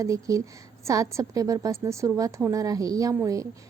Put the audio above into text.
देखील 7 सप्टेंबरपासून सुरुवात होणार आहे. यामुळे.